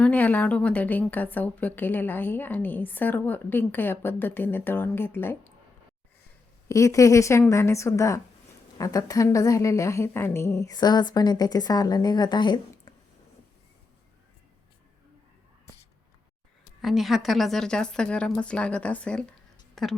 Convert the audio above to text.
म्हणून या लाडूमध्ये डिंकाचा उपयोग केलेला आहे आणि सर्व डिंक या पद्धतीने तळून घेतला आहे. इथे हे शेंगदाणेसुद्धा आता थंड झालेले आहेत आणि सहजपणे त्याचे सालं निघत आहेत. आणि हाताला जर जास्त गरमच लागत असेल तर